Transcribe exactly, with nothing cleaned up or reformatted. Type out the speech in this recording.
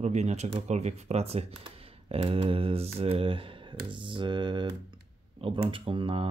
Robienia czegokolwiek w pracy z, z obrączką na.